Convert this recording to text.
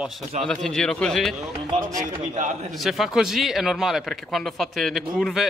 Esatto. Andate in giro così. Non vado neanche. Se fa così è normale, perché quando fate le curve.